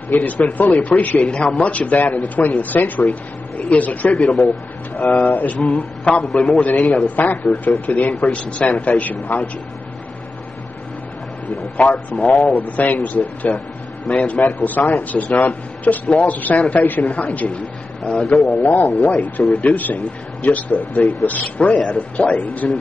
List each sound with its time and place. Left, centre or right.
0.1 s a man's voice: left
8.1 s a man's voice: centre
11.7 s a man's voice: centre
14.4 s a man's voice: left
18.6 s a man's voice: left